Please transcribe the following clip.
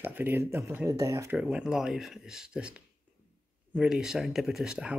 That video, I think the day after it went live. It's just really serendipitous to how